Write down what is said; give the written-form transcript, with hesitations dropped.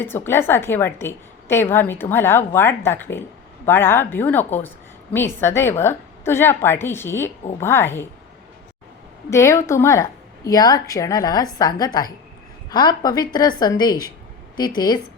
चुकल्यासारखे वाटते तेव्हा मी तुम्हाला वाट दाखवेल. बाळा, भिवू नकोस, मी सदैव तुझ्या पाठीशी उभा आहे. देव तुम्हाला या क्षणाला सांगत आहे, हा पवित्र संदेश तिथेच.